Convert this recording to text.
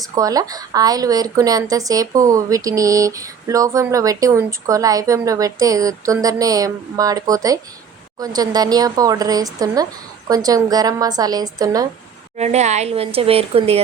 వేసుకోవాలి. ఆయిల్ వేరుకునేంతసేపు వీటిని లో ఫ్లేమ్లో పెట్టి ఉంచుకోవాలి. హై ఫ్లేమ్లో పెడితే తొందరనే మాడిపోతాయి. కొంచెం ధనియా పౌడర్ వేస్తున్నా, కొంచెం గరం మసాలా వేస్తున్నా. చూడండి, ఆయిల్ మంచిగా వేరుకుంది.